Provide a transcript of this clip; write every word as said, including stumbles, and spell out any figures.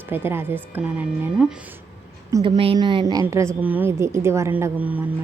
అయితే రాసేసుకున్నానండి నేను. ఇంకా మెయిన్ ఎంట్రన్స్ గుమ్మం ఇది, ఇది వరండా గుమ్మం అనమాట.